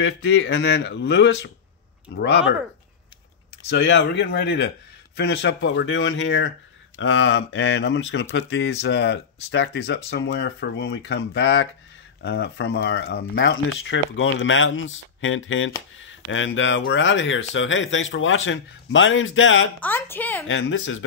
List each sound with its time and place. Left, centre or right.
0.0 s speech: left
3.6 s speech: left
19.8 s a woman's voice: centre
20.4 s speech: left